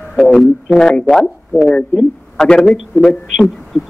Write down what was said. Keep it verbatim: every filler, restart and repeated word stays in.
ይካሄዳል። ግን ሀገር ቤት ሁለት ሺ ስድስት